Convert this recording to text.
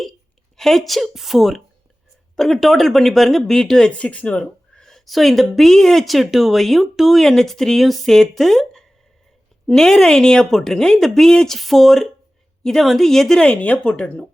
BH4. பாருங்கள், total பண்ணி பாருங்கள், B2H6னு வரும். ஸோ இந்த BH2வையும் 2NH3யும் சேர்த்து நேர அயனியாக போட்டுருங்க. இந்த BH4 இதை வந்து எதிர் அயனியாக போட்டுடணும்.